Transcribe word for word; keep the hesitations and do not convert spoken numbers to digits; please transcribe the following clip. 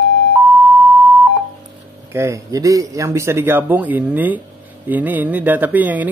Oke, jadi yang bisa digabung ini, ini, ini, dan tapi yang ini.